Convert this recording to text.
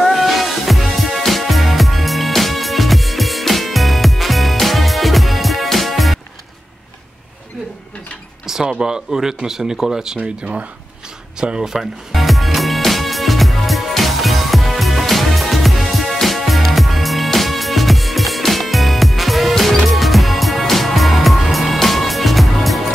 Soba, verjetno se nikoli več ne vidimo. Saj bo fajn.